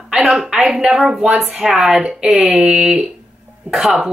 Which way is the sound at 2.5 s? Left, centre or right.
Right.